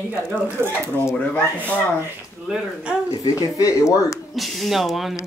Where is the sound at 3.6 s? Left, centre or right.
Left.